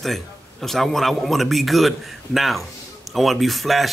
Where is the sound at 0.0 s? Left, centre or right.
Centre.